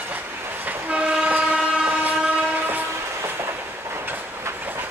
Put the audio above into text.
(no speech)